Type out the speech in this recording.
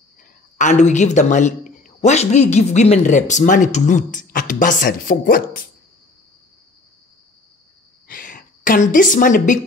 And we give them money. Why should we give women reps money to loot at bursary? For what? Can this money be